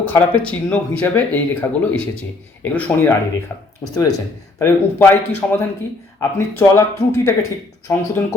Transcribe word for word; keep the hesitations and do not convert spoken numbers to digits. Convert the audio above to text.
খারাপের চিহ্ন হিসাবে এই রেখাগুলো এসেছে। এগুলো শনির আড়ি রেখা, বুঝতে পেরেছেন? তাহলে উপায় কি, সমাধান কি? আপনি চলার ত্রুটিটাকে ঠিক সংশোধন।